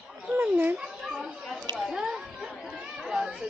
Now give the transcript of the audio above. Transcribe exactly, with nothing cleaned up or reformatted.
Come on then.